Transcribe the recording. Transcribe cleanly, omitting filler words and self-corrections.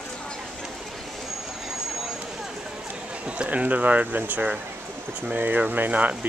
At the end of our adventure, which may or may not be.